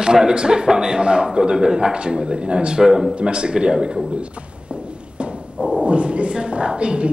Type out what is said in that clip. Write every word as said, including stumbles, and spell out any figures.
I know it looks a bit funny, I know I've got to do a bit of packaging with it, you know, it's for um, domestic video recorders. Oh, isn't this a lovely